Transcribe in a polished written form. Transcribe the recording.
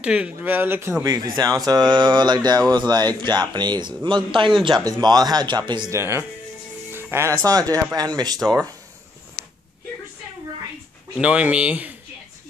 Well, it can be sound so like that was like Japanese, tiny Japanese mall had Japanese there, and I saw a Japan anime store. You're so right. Knowing me.